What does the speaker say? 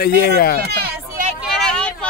Llega. Si él quiere ir.